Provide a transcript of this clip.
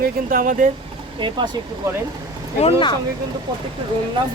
কিন্তু আমাদের এই পাশে একটু করেন, এগুলোর সঙ্গে কিন্তু প্রত্যেকটা রোলনা।